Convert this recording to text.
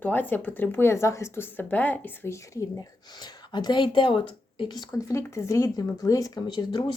Ситуація потребує захисту себе і своїх рідних. А де йде от якісь конфлікти з рідними, близькими чи з друзями?